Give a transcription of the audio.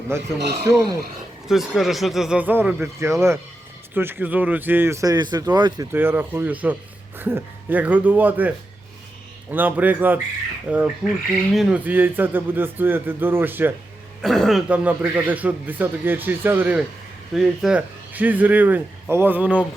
На цьому всьому. Хтось скаже, що це за заробітки, але з точки зору цієї всієї ситуації, то я рахую, що як годувати, наприклад, курку в мінус і яйце те буде стояти дорожче. Там, наприклад, якщо десяток яєць 60 гривень, то яйце 6 гривень, а у вас воно.